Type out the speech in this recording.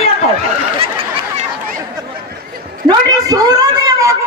ನೋಡ್ರಿ, ಸೂರ್ಯೋದಯವಾಗುವ.